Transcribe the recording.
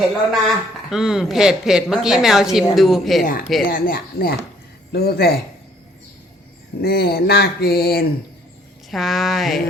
ผ็ดแล้วนะ อืมเผ็ดเผ็ดเมื่อกี้แมวชิมดูเผ็ดเผ็ด เนี่ยเนี่ยเนี่ยดูสินี่น่ากิน ใช่